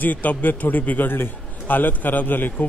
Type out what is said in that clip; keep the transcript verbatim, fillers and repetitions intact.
माझी तब्येत थोडी बिघडली, हालत खराब झाली खूप.